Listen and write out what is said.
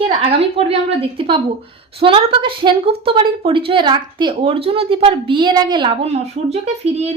এর আগামী পর্বে আমরা দেখতে পাবো সোনারূপাকে সেনগুপ্ত বাড়ির পরিচয় রাখতে অর্জুন ও দীপার বিয়ের আগে লাবণ্য সূর্যকে ফিরিয়ে।